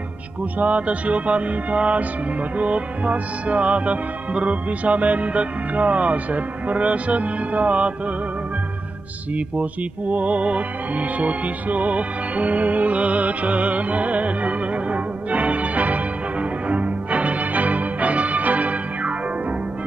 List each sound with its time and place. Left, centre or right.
0.6 s music: right
9.3 s music: right